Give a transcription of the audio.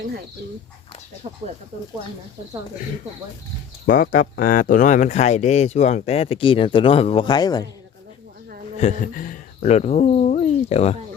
ให้เป็นแต่ข้าวเปลือกกับต้นกล้วยนะต้นซองจะกินครบไว้ บ่กับตัวน้อยมันไข่เด้ช่วงแต่ตะกี้นั่นตัวน้อยมันบ่ไข่บัด แล้วก็ลดหัวอาหารลง รถโอ้ยแต่ว่า ได้